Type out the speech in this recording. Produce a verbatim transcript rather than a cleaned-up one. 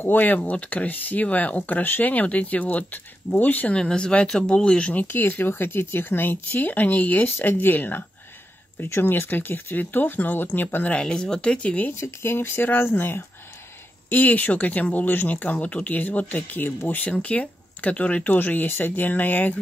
Такое вот красивое украшение. Вот эти вот бусины называются булыжники. Если вы хотите их найти, они есть отдельно. Причем нескольких цветов, но вот мне понравились вот эти. Видите, какие они все разные. И еще к этим булыжникам вот тут есть вот такие бусинки, которые тоже есть отдельно. Я их